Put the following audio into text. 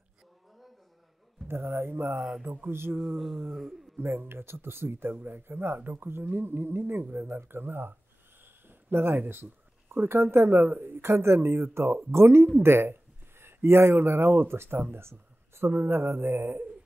だから今、60年がちょっと過ぎたぐらいかな。62年ぐらいになるかな。長いです。これ簡単に言うと、5人で居合を習おうとしたんです。その中で、